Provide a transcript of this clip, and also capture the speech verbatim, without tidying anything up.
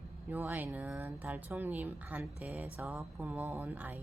요 아이는 달총님한테서 품어온 아이.